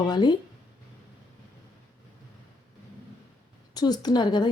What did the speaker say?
చూస్తున్నారు కదా.